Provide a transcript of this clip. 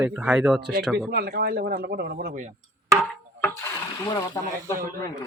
একটু হাই দেওয়ার চেষ্টা কর। তোমার কথা।